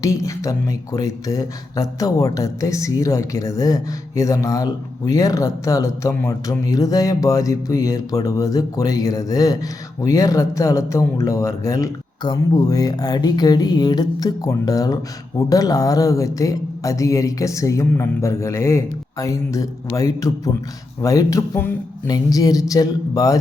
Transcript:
தன்மை குறைத்து இரத்த ஓட்டத்தை சீராக்கிறது. இதனால் உயர் இரத்த அழுத்தம் மற்றும் இருதய பாதிப்பு ஏற்படுவது குறைகிறது. உயர் இரத்த அழுத்தம் உள்ளவர்கள் கம்புவை அடிக்கடி எடுத்து கொண்டால் உடல் ஆரோக்கியத்தை அதிகரிக்க செய்யும் நண்பர்களே. 5. வயிற்றுப்புண். வயிற்றுப்புண், நெஞ்செரிச்சல்.